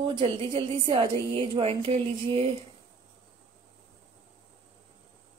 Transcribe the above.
जल्दी जल्दी से आ जाइए, ज्वाइन कर लीजिए।